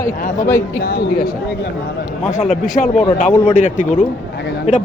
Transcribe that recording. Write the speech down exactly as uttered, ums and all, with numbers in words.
বাবা, একটু দিয়ে আসেন। মাশাআল্লাহ, বিশাল বড় ডাবল বডির একটি গরু এটা।